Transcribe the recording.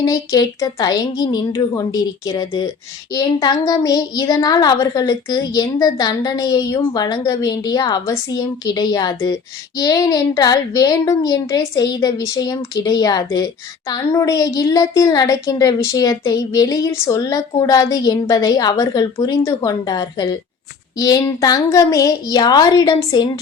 கேட்க தயங்கி நின்று கொண்டிருக்கிறது. என் தங்கமே, இதனால் அவர்களுக்கு எந்த தண்டனையையும் வழங்க வேண்டிய அவசியம் கிடையாது. ஏனென்றால் வேண்டும் என்றே செய்த விஷயம் கிடையாது. தன்னுடைய இல்லத்தில் நடக்கின்ற விஷயத்தை வெளியில் சொல்லக்கூடாது என்பதை அவர்கள் புரிந்து கொண்டார்கள். என் தங்கமே, யாரிடம் சென்று